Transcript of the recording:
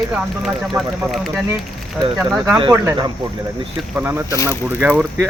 आंदोलनाच्या माध्यमातून त्यांनी त्यांना घाम फोडलेला आहे. घाम फोडलेला आहे. निश्चितपणानं त्यांना गुडघ्यावरती.